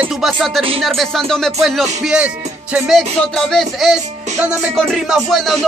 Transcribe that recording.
Tú vas a terminar besándome pues los pies. Chemex otra vez es, gáname con rimas buenas, no.